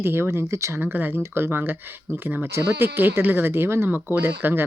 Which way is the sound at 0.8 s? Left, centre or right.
Right.